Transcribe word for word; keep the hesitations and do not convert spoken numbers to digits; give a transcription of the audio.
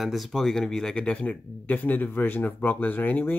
And this is probably gonna be like a definite, definitive version of Brock Lesnar anyway.